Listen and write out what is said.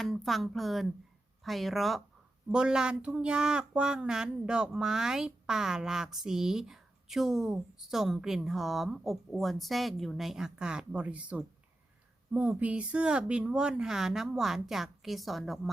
ฟังเพลินไพเราะ บนลานทุ่งหญ้ากว้างนั้นดอกไม้ป่าหลากสีชูส่งกลิ่นหอมอบอวลแทรกอยู่ในอากาศบริสุทธิ์ หมู่ผีเสื้อบินว่อนหาน้ำหวานจากเกสรดอกไม้